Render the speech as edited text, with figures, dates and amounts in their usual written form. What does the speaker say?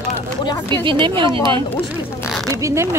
우리 학교에서 비비냉면이네. 50개. 비비냉면.